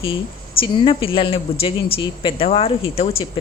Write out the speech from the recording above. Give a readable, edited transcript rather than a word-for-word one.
చిన్న పిల్లల్ని బుజ్జగించి పెద్దవారు హితవు చెప్పిన.